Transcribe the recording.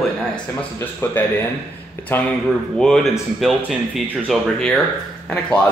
Really nice. They must have just put that in. The tongue and groove wood and some built-in features over here and a closet.